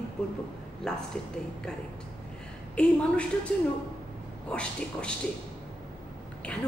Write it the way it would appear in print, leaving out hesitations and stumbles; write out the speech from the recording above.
বলবো লাস্টেরটাই কারেক্ট। এই মানুষটার জন্য কষ্টে কষ্টে কেন।